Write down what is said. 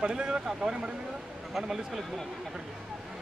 పడలేదు కదా, కవరింగ్ పడింది కదా, అంటే మళ్ళీ తీసుకెళ్ళచ్చు మనం అక్కడికి.